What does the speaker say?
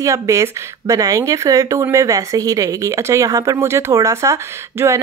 आप बेस बनाएंगे fair tone में वैसे ही रहेगी। अच्छा, यहाँ पर मुझे थोड़ा सा जो है।